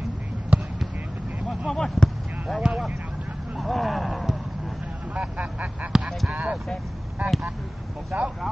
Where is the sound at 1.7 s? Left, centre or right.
Centre.